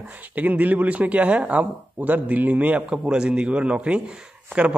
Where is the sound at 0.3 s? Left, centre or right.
Right.